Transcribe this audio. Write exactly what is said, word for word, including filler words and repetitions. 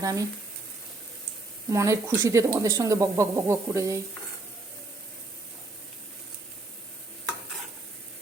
আমি মনের খুশিতে তোমাদের সঙ্গে বক বক বক বক করে যাই।